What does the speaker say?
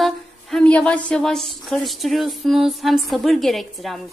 Hem yavaş yavaş karıştırıyorsunuz hem sabır gerektiren bir